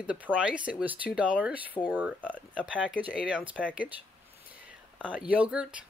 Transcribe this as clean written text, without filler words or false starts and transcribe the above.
The price, it was $2 for a package, 8-ounce package. Yogurt.